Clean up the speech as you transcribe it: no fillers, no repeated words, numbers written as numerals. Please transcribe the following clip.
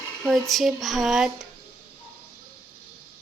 হয়েছে ভাত।